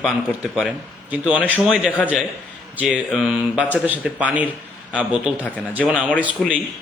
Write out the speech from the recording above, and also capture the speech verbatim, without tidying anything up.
পান করতে পারেন। কিন্তু অনেক সময় দেখা যায় যে বাচ্চাদের সাথে পানির বোতল থাকে না। যেমন আমার স্কুলেই।